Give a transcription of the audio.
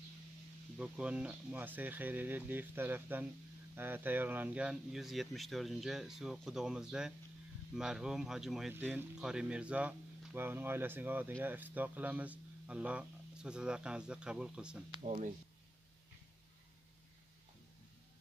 Bu kun muassasa xayriyali Lif tarafidan tayyorlangan 174-suv qudug'imizda marhum Hoji Muhiddin Qori Mirzo va uning oilasiga odiga iftitoh qilamiz. Alloh suv sadaqangizni qabul qilsin. Amin.